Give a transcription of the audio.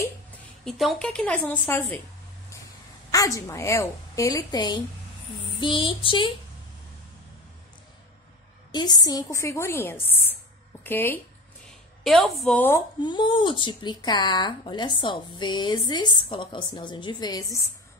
Então, o que é que nós vamos fazer? Admael, ele tem 25 figurinhas, ok? Eu vou multiplicar, olha só, vezes, colocar o sinalzinho de vezes,